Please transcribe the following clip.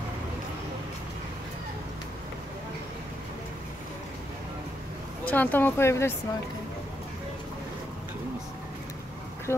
Çantama koyabilirsin arkaya. Kırılmasın.